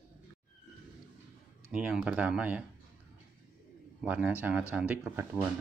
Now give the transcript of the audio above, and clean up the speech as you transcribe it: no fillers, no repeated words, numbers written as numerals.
Ini yang pertama ya. Warnanya sangat cantik, perpaduan.